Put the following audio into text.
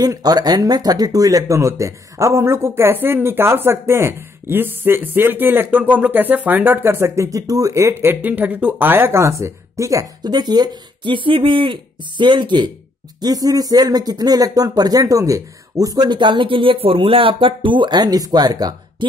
और एन में 32 इलेक्ट्रॉन होते हैं। अब हम लोग को कैसे निकाल सकते हैं इस सेल के इलेक्ट्रॉन को, हम लोग कैसे फाइंड आउट कर सकते हैं कि 2, 8, 18, 32 आया कहां से, ठीक है। तो देखिए किसी भी सेल में कितने इलेक्ट्रॉन प्रेजेंट होंगे उसको निकालने के लिए एक फॉर्मूला है आपका 2n square का, ठीक।